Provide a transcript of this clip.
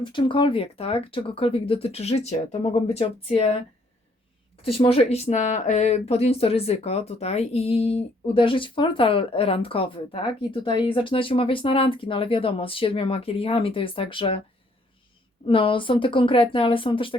W czymkolwiek, tak? Czegokolwiek dotyczy życie. To mogą być opcje, ktoś może iść podjąć to ryzyko tutaj i uderzyć w portal randkowy, tak? I tutaj zaczyna się umawiać na randki, no ale wiadomo, z siedmioma kielichami to jest tak, że no, są te konkretne, ale są też